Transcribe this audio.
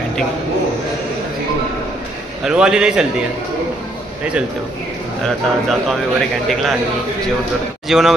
Canteen. अरे, वो वाली नहीं चलती है, नहीं चलते हो. तर आता जातो आम्ही वगैरे कॅन्टीनला आणि जेवण करतो. जेवणा.